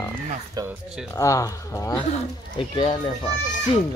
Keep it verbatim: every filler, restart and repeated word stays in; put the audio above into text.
Máscaras chidas. Ajá. Es que a ella le fascina.